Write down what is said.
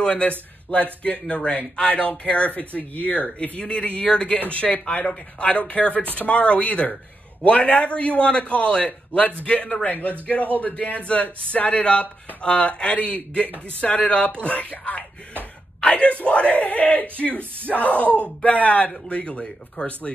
Doing this, let's get in the ring. I don't care if it's a year. If you need a year to get in shape, I don't care if it's tomorrow either. Whatever you want to call it, let's get in the ring. Let's get a hold of Danza, set it up. Eddie, set it up. Like, I just want to hit you so bad. Legally, of course, legally.